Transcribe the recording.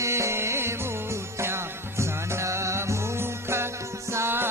ઉઠ્યા સનમુખ.